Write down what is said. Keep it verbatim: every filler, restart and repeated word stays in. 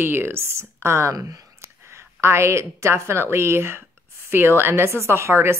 Use. Um, I definitely feel, and this is the hardest